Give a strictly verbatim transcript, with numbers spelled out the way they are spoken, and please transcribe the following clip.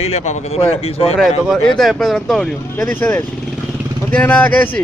Para que duren Pues, los quince días. Correcto. ¿Y usted, Pedro Antonio? ¿Qué dice de eso? ¿No tiene nada que decir?